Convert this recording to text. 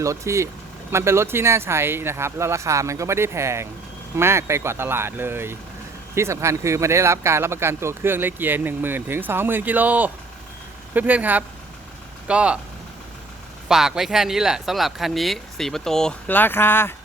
รถที่มันเป็นรถที่น่าใช้นะครับ แล้วราคามันก็ไม่ได้แพงมากไปกว่าตลาดเลย ที่สำคัญคือมันได้รับการรับประกันตัวเครื่องและเกียร์ 10,000 ถึง 20,000 กิโล เพื่อนๆครับ ก็ ฝากไว้แค่นี้แหละสำหรับคันนี้ 4 ประตู ราคา